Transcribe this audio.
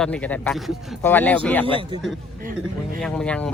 อนนี้ก็ได้ปะเพราะว่าแล้วเวียกเลย ยัง